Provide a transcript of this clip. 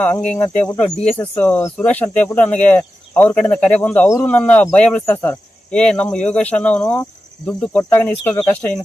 ಹಂಗೆ ಹಿಂಗೆ ಅಂತ ಹೇಳ್ಬಿಟ್ಟು DSS Suresh ಅಂತ ಹೇಳ್ಬಿಟ್ಟು ನನಗೆ ಅವ್ರ ಕಡೆಯಿಂದ ಕರೆ ಬಂದು ಅವರು ನನ್ನ ಭಯ ಬೀಳಿಸ್ತಾರೆ ಸರ್. ಏ, ನಮ್ಮ ಯೋಗೇಶ್ ಅನ್ನೋನು ದುಡ್ಡು ಕೊಟ್ಟಾಗ ಇಸ್ಕೋಬೇಕಷ್ಟೇ, ನೀನು.